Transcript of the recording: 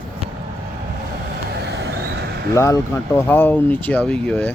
લાલ કાંટો હાવ નીચે આવી ગયો છે.